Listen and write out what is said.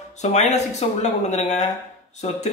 So minus சிக்ஸை உள்ளே கொண்டு வந்துடுங்க. ஸோ 3.